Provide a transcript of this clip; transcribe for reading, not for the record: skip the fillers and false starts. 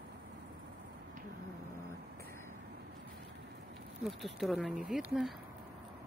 Вот. Ну, в ту сторону не видно.